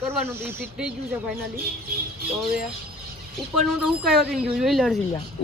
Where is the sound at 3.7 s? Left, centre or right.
Centre.